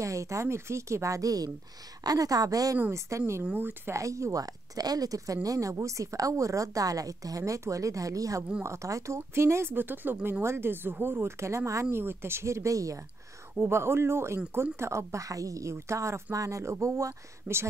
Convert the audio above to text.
هيتعمل فيكي بعدين، أنا تعبان ومستني الموت في أي وقت. قالت الفنانة بوسي في أول رد على اتهامات والدها ليها بمقاطعته: في ناس بتطلب من والدي الظهور والكلام عني والتشهير بيا، وبقول له إن كنت أب حقيقي وتعرف معنى الأبوة مش.